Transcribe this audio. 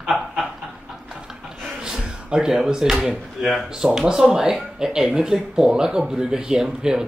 Ok, jeg må si det igjen. Yeah. Sånne som meg er egentlig pålagt å bruke hjelm hele.